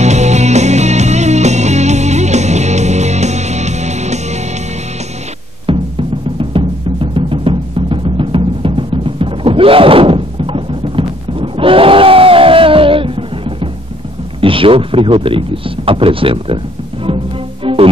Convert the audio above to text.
Jofre Rodrigues apresenta.